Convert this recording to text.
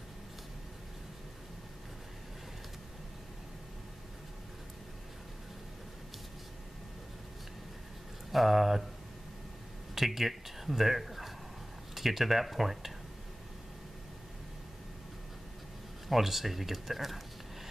To get there, to get to that point. I'll just say to get there.